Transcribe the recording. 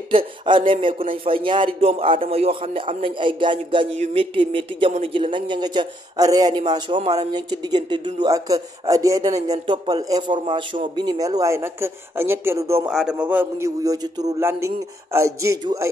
Nemmeeku nañ fa ñaari doomu aadama yoo xam ne am nañ ay gaañu gaañu yu métti métti. Jamono ji la nag ña nga ca réanimation, maanaam ña nga ca diggante dund ak dee. Danañ leen toppal information bi ni mel. Waaye nag ñetteelu doomu aadama ba mu ngi wuyoo ci turu Landing Jeeju ay.